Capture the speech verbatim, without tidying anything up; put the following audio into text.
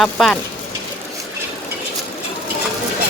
ปั้น.